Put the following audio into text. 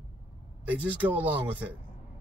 They just go along with it.